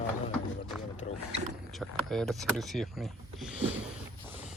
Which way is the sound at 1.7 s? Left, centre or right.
Centre.